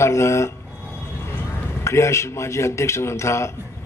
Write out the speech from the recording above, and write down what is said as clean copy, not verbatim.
ಸರ್ಕಾರದ ಕ್ರಿಯಾಶೀಲ ಮಾಜಿ ಅಧ್ಯಕ್ಷರಾದಂತಹ.